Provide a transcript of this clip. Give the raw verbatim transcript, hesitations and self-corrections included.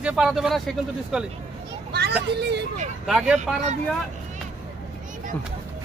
যে পাড়া দেবে না সে কিন্তু ডিসকোয়ালিফাই। দাগে পাড়া দিয়া।